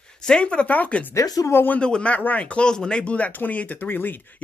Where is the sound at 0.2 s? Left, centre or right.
Centre.